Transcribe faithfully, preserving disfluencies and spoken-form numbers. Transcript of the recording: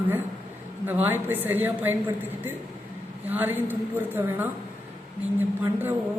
இந்த வாய்ப்பை சரியாக பயன்படுத்திக்கிட்டு யாரையும் துன்புறுத்த வேணாம். நீங்கள் பண்ணுற.